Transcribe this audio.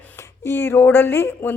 ಈ ರೋಡಲ್ಲಿ ಒಂದು.